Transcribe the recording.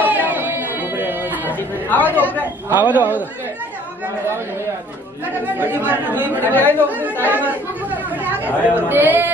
आवा दो, आवा दो।